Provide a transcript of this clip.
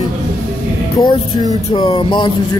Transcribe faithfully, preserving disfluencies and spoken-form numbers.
Cars two to Monsters.